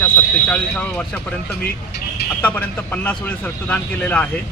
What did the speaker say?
47व्या वर्षापर्यंत मी आत्तापर्यंत 50 वेळेस रक्तदान केलेलं आहे.